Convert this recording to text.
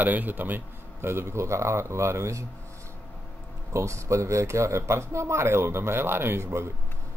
Laranja também. Então eu resolvi colocar laranja. Como vocês podem ver aqui, ó, parece meio amarelo, né? Mas é laranja o bagulho.